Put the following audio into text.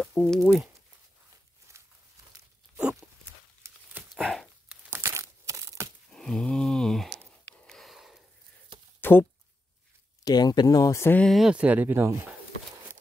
อุ้ย อึ๊บ นี่ ทุบ แกงเป็นหน่อแซ่บแซ่บเด้พี่น้อง